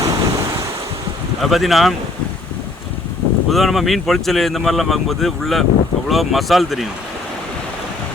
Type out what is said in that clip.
அது பார்த்தீங்கன்னா பொதுவாக நம்ம மீன் பொரிச்சல் இந்த மாதிரிலாம் பார்க்கும்போது உள்ள அவ்வளோ மசால் தெரியும்.